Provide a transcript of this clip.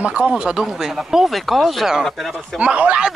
Ma cosa? Dove? Dove? Cosa? Appena passiamo. Ma.